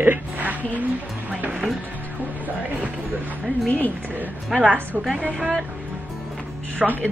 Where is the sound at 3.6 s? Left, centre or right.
Left.